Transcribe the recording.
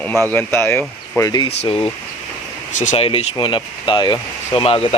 Umagan tayo, 4 days. So silage muna tayo. So umaga.